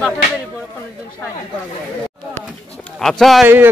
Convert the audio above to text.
আচ্ছা, এই।